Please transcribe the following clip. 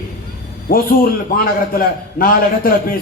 ஒசூர் மாநகரத்தில் 4 இடத்துல பேசி.